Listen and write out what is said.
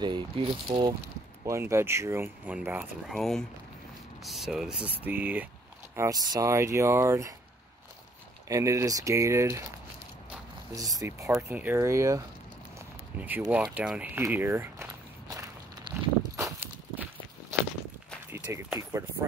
A beautiful one bedroom, one bathroom home. So this is the outside yard, and it is gated. This is the parking area, and if you walk down here, if you take a peek where the front